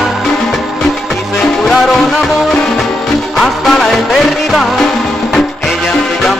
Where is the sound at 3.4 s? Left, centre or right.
Centre.